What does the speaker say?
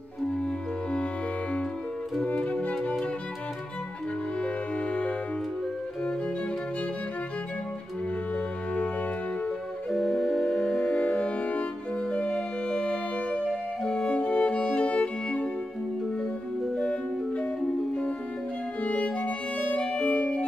(no speech)